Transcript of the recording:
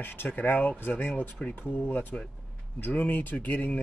Actually took it out because I think it looks pretty cool. That's what drew me to getting